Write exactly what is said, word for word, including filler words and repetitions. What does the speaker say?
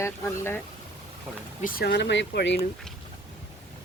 നല്ല വിശാലമായ പുഴയാണ്.